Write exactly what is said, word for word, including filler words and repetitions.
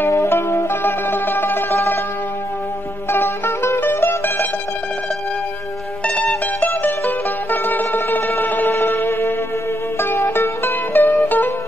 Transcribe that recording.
(no speech)